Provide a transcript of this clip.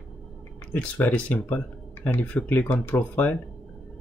It's very simple. And if you click on profile,